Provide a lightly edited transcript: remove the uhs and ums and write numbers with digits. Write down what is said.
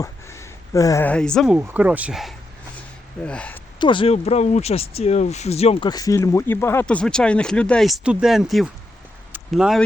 І забув, коротше. Теж брав участь в зйомках фільму і багато звичайних людей, студентів. Навіть.